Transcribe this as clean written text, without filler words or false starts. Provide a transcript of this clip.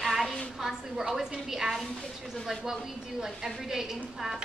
Adding constantly, we're always going to be adding pictures of like what we do like every day in class.